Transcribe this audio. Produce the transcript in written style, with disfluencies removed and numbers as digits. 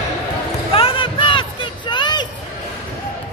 Go to the basket, Chase!